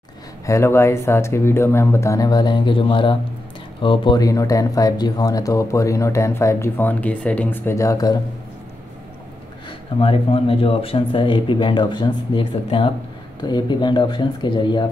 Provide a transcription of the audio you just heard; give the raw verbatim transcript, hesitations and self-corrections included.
Hello guys, आज के video में हम बताने वाले हैं कि जो हमारा Oppo Reno ten five G phone है, तो Oppo Reno ten five G phone की सेटिंग्स पे जाकर हमारे फ़ोन में जो ऑप्शंस है A P band options देख सकते हैं आप। तो A P band options के ज़रिए आप।